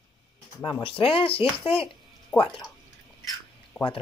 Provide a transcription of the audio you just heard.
Vamos 3 y este 4. 4.